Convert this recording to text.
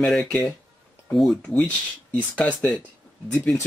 Mmereke wood, which is casted deep into